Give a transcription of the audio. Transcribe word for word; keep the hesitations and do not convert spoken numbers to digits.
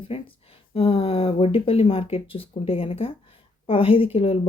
Friends. Vaddipalli market చూసుకుంటే కనుక పదహైదు కిలోల.